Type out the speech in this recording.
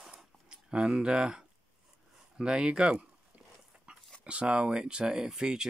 And there you go. So it features.